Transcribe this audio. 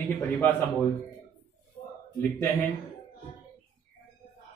की परिभाषा बोल लिखते हैं।